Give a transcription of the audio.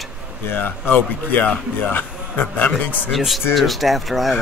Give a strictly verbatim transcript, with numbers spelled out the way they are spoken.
Yeah. Oh, be- yeah, yeah. That makes sense too. Just just after I